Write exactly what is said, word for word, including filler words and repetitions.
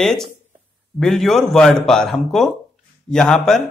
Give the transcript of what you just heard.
Page build your word power, हमको यहाँ पर।